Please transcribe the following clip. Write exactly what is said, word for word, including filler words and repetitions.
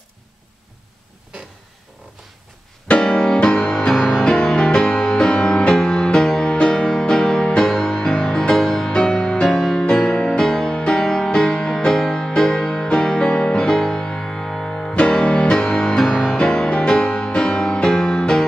(no speech)